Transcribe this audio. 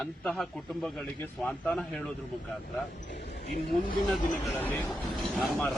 ಅಂತಹ ಕುಟುಂಬಗಳಿಗೆ ಸ್ವಾಂತನ ಹೇಳೋದ್ರ ಮುಖಾಂತರ ಇನ್ ಮುಂದಿನ ದಿನಗಳಲ್ಲಿ ನಮ್ಮ.